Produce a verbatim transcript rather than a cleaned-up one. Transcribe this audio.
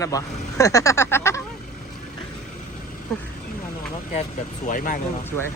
นะบอ พี่มาโนเนาะแกแบบสวยมากเลยเนาะ สวย.